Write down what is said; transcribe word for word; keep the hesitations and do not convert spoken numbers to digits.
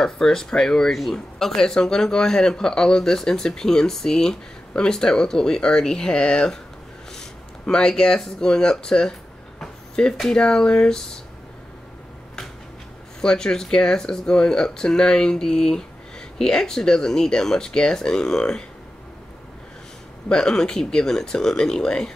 Our first priority. Okay, so I'm gonna go ahead and put all of this into P N C. Let me start with what we already have. My gas is going up to fifty dollars. Fletcher's gas is going up to ninety dollars. He actually doesn't need that much gas anymore, but I'm gonna keep giving it to him anyway.